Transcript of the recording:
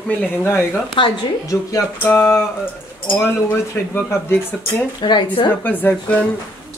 में लहंगा आएगा। हाँ जी। जो कि आपका all over thread work आप देख सकते हैं। Right sir. आपका जरकन।